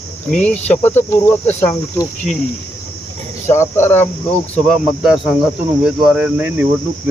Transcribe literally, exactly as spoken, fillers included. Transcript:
मी शपथपूर्वक सांगतो की सातारा लोकसभा मतदारसंघातून उमेदवाराने निवडणूक.